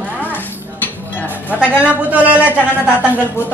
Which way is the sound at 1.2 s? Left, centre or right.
Centre.